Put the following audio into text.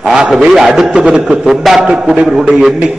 ஆகவே அடுத்தவருக்கு தொண்டாற்றக்கூடியவர்களுடைய எண்ணிக்கை.